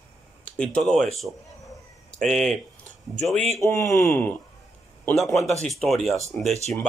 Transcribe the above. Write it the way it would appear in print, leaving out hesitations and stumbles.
Y todo eso. Yo vi unas cuantas historias de Chimbala.